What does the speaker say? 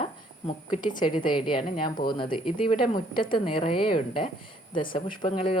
മുക്കുറ്റി ചെടി തേടിയാണ് ഞാൻ പോകുന്നത്. ഇതിവിടെ മുറ്റത്ത് നിറയെ ഉണ്ട്. ദശപുഷ്പങ്ങൾ.